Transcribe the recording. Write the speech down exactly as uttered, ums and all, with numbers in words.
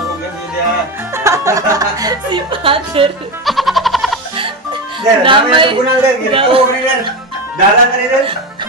Si Father. Der, dami na bunal der. Ginagawa ko ni der. Dalan na ni der.